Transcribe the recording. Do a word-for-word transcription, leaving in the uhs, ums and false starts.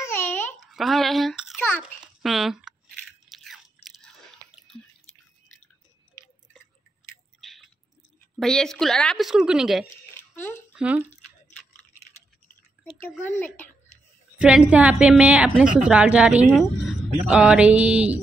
कहाँ गए हैं? हम्म भैया स्कूल, और आप स्कूल क्यों नहीं गए? हम्म। तो फ्रेंड्स यहाँ पे मैं अपने ससुराल जा रही हूँ और।